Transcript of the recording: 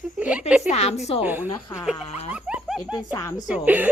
เห็นเป็น32นะคะ เห็นเป็น32นะ